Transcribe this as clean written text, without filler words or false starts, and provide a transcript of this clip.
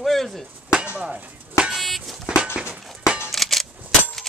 Where is it? Stand by.